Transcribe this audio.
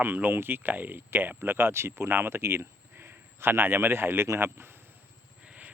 ลงขี้ไก่แกบแล้วก็ฉีดปูน้ำมัตตะกีน ขนาดยังไม่ได้ถ่ายลึกนะครับ